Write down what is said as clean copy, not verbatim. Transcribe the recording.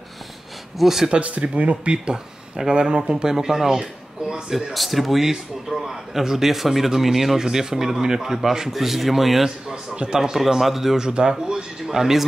Você tá distribuindo pipa. A galera não acompanha meu canal. Eu distribuí, ajudei a família do menino, ajudei a família do menino aqui de baixo. Inclusive amanhã já estava programado de eu ajudar a mesma.